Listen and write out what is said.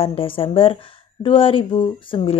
Desember 2019.